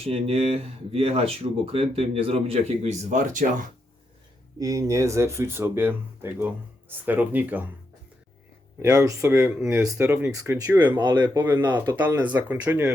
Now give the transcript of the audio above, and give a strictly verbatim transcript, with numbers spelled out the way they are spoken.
Nie wjechać śrubokrętem, nie zrobić jakiegoś zwarcia i nie zepsuć sobie tego sterownika. Ja już sobie sterownik skręciłem, ale powiem na totalne zakończenie.